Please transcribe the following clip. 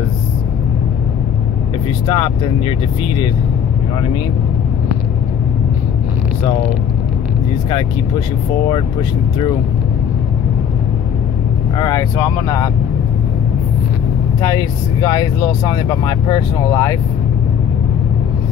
If you stop, then you're defeated. You know what I mean? So you just gotta keep pushing forward, pushing through. Alright, so I'm gonna tell you guys a little something about my personal life.